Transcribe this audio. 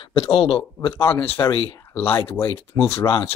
But argon is very lightweight, it moves around.